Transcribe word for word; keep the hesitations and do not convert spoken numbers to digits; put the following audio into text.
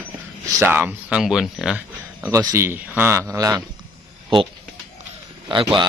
สามข้างบนนะแล้วก็สี่ห้าข้างล่าง หก ซ้ายขวา